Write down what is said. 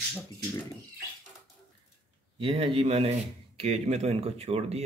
बाकी की वीडियो। ये है जी, मैंने केज में तो इनको छोड़ दिया।